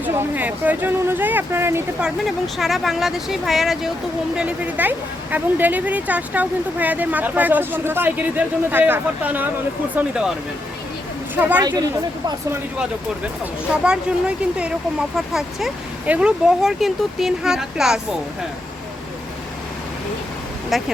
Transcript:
হ্যাঁ, প্রয়োজন অনুযায়ী আপনারা নিতে পারবেন এবং সারা বাংলাদেশেই ভাইয়ারা যেহেতু হোম ডেলিভারি দেয় এবং ডেলিভারি চার্জটাও কিন্তু ভাইয়াদের মাত্র 150 পাইকারিদের জন্য যে অফার তা না, মানে খুচরাও নিতে পারবেন। সবার জন্য একটু পার্সোনালি যোগাযোগ করবেন, সবার জন্যই কিন্তু এরকম অফার থাকছে। এগুলো বহর কিন্তু 3 হাত প্লাস। হ্যাঁ। দেখেন।